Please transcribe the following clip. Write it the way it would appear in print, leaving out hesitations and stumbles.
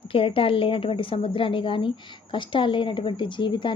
కెరటాలు లేనటువంటి సముద్రాన్ని కానీ, కష్టాలు లేనటువంటి జీవితాన్ని.